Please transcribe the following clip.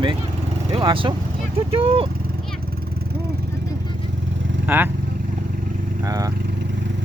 Yung aso. Oh, chuchu. Ha? Ah.